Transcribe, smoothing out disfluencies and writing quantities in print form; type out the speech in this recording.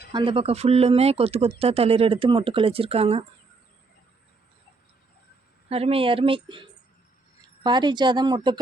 அந்த பக்கம் ஃபுல்லுமே கொத்து கொத்தாக தளிர் எடுத்து மொட்டுக்கள் வச்சுருக்காங்க. அருமை அருமை. பாரிஜாதம் மொட்டுக்கள்.